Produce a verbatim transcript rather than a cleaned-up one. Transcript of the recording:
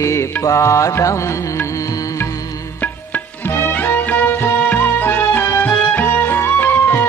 පාඩම්.